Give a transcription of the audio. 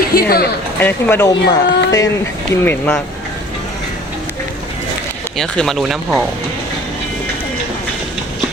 เนี่ยไอ้ที่มาดมอ่ะเส้นกินเหม็นมาก นี่ก็คือมาดูน้ำหอม